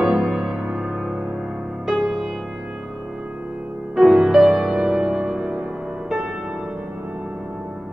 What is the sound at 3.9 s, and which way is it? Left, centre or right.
Music, centre.